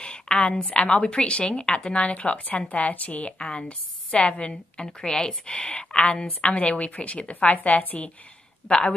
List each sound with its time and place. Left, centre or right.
0.3 s a woman's voice: left
0.6 s a woman's voice: left
1.0 s a woman's voice: left
4.8 s a woman's voice: left
6.4 s a woman's voice: left
8.6 s a woman's voice: left